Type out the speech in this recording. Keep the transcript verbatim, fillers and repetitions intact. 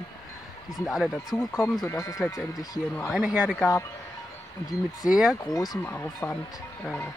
Die sind alle dazugekommen, sodass es letztendlich hier nur eine Herde gab und die mit sehr großem Aufwand äh,